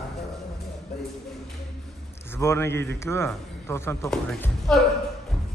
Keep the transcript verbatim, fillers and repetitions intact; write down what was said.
Сборный ga edi-ku, to'qson to'qqizinchi.